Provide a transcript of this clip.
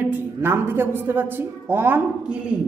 নাম দেখে বুঝতে পারছি, অন কিলিং।